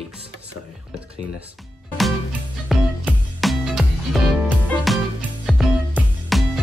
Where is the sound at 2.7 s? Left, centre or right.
Centre.